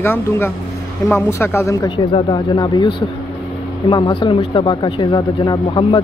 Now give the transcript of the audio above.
पैगाम दूंगा। इमाम मूसा काज़िम का शहज़ादा जनाब यूसुफ़, इमाम हसन मुज्तबा का शहज़ादा जनाब मोहम्मद।